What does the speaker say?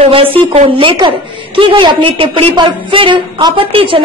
ओवैसी को लेकर की गई अपनी टिप्पणी पर फिर आपत्तिजनक।